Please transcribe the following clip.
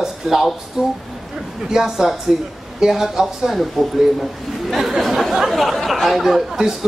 Das glaubst du? Ja, sagt sie, er hat auch seine Probleme. Eine Diskussion.